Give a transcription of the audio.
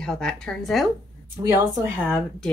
How that turns out. We also have